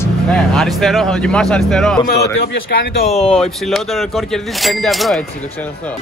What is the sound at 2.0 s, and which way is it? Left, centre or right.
A man's voice, left.